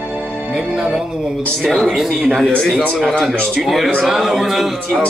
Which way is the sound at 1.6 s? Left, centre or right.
Centre.